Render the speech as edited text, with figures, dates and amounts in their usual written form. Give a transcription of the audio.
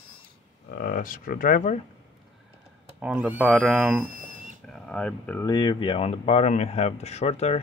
Screwdriver. On the bottom, I believe, yeah, on the bottom you have the shorter.